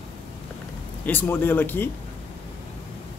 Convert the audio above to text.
Esse modelo aqui.